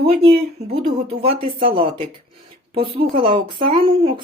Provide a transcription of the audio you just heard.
Сьогодні буду готувати салатик. Послухала Оксану.